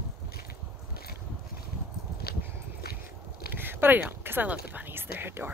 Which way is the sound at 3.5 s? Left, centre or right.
Right.